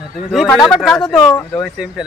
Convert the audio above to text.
मी फटाफट खात होतो. सेम.